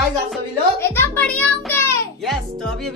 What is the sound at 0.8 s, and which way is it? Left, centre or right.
A child's voice, centre.